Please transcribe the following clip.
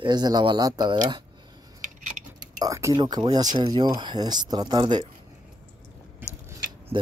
Es de la balata, ¿verdad? Aquí lo que voy a hacer yo es tratar de